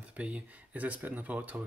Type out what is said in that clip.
Is this bit in the October.